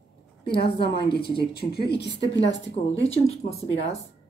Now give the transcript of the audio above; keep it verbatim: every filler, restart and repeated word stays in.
Biraz zaman geçecek çünkü ikisi de plastik olduğu için tutması biraz.